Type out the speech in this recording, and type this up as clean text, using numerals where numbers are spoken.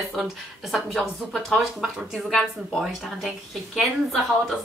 Und das hat mich auch super traurig gemacht und diese ganzen, boah, ich daran denke, ich kriege Gänsehaut, das